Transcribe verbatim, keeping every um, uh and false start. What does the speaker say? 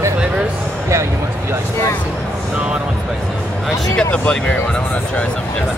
Flavors? Yeah, you want you like spicy? No, I don't want spicy. I, she got the Bloody Mary one. I want to try something different.